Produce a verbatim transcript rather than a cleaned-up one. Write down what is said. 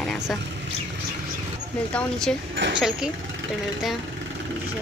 ऐसा मिलता हूँ नीचे चल के, फिर मिलते हैं।